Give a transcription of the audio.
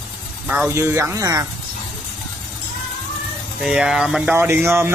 Bao dư gắn ha. Thì mình đo điện ôm.